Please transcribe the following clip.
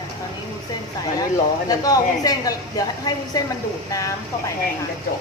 ตอนนี้วุ้นเส้นใส่ ตอนนี้รอให้มัน แล้วก็วุ้นเส้นก็เดี๋ยวให้วุ้นเส้นมันดูดน้ำเข้าไป แห้ง นะคะ จะจบ